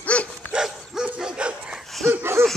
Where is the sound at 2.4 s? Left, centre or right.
Right.